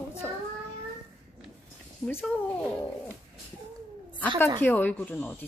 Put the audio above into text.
무서워. 무서워. 아까 걔 얼굴은 어디?